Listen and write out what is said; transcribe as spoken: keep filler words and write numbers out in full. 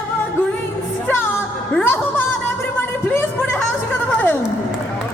Evergreen star Rahman. Everybody, please put your hands together for him.